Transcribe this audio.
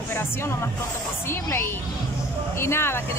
Recuperación lo más pronto posible y nada, que